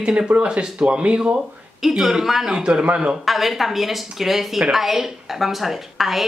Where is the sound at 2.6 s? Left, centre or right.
Centre.